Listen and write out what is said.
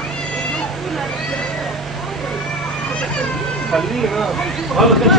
خليه.